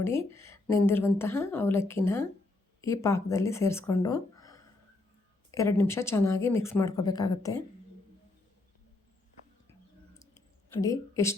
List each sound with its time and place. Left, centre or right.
0.0 s a woman's voice: centre
11.1 s speech: centre